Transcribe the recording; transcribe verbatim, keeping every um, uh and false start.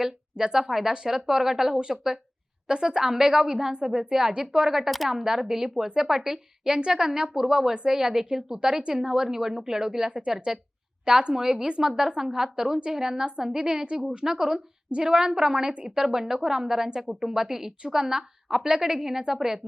ज्याचा फायदा शरद पवार गटाला होऊ शकतोय. तसंच आंबेगाव विधानसभेचे अजित पवार गटाचे आमदार दिलीप वळसे पाटील यांच्या कन्या पूर्वा वळसे या देखील तुतारी चिन्हावर निवडणूक लढवतील असं चर्चा आहेत. त्याचमुळे वीस मतदारसंघात तरुण चेहऱ्यांना संधी देण्याची घोषणा करून झिरवाळांप्रमाणेच इतर बंडखोर आमदारांच्या कुटुंबातील इच्छुकांना आपल्याकडे घेण्याचा प्रयत्न.